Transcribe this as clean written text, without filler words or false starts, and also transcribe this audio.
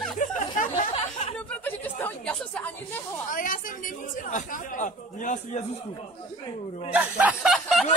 No, protože ty z toho, já jsem se ani nehla. Ale já jsem nemířila, chápeš? A měla si Jezusku. Kurva.